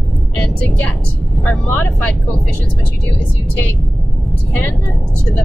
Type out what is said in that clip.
And to get our modified coefficients, what you do is you take 10 to the